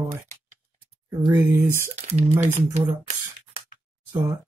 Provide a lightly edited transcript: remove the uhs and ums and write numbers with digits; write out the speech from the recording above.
It really is an amazing product. So